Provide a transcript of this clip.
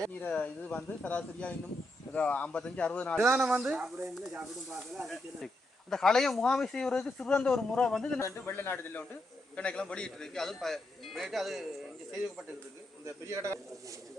நீரை இது வந்து சராசரியாக இன்னும் 55-60 நாள் இதுதானே வந்து அந்த கலையை முகாமை செய்வதற்கு சிறந்த ஒரு முறை வந்து இந்த வெள்ளை நாடு வந்து திணைக்களம் வெளியிட்டு இருக்கு. அதுவும் வெளியிட்டு அது இங்கே செய்யப்பட்டு இருக்கு. இந்த பெரிய கட்ட.